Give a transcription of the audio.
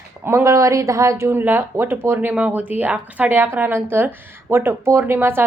मंगळवारी 10 जूनला वटपौर्णिमा होती. 11:30 नंतर वटपौर्णिमा.